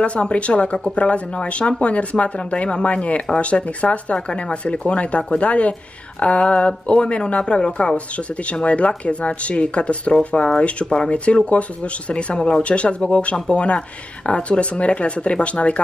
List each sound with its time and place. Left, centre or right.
0.0 s speech: left